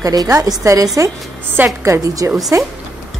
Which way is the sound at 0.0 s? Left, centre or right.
Right.